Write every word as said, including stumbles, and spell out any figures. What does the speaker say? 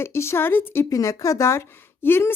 İşaret ipine kadar yirmi.